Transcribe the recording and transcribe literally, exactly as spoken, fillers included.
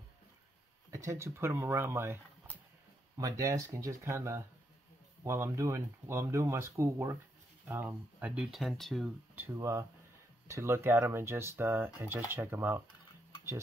I tend to put them around my my desk and just kinda while I'm doing while I'm doing my schoolwork, um, I do tend to to uh, to look at them and just uh, and just check them out. Just.